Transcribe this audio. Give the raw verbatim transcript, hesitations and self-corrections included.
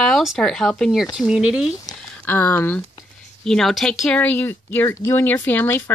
Start helping your community. Um, you know, take care of you, your, you and your family first.